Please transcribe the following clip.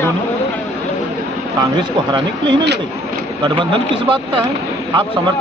कांग्रेस को हराने के लिए ही नहीं लड़े। गठबंधन किस बात का है? आप समर्थन।